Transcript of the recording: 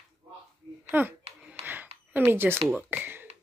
Huh. Let me just look.